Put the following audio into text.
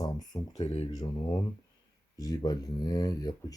Samsung televizyonun ribalini yapacağız.